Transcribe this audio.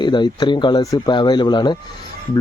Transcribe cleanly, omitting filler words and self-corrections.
ഇതാ ഇത്രയും കളേഴ്സ് ഇപ്പോൾ അവൈലബിൾ ആണ്.